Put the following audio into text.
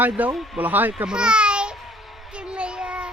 High দাও, বলো hi camera. Hi.